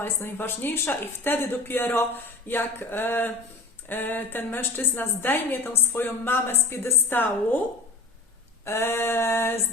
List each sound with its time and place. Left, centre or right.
0.0 s a woman's voice: left
8.6 s female singing: left